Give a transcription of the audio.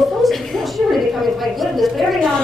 Phyllis, you know, she's really becoming quite good at this, but every now and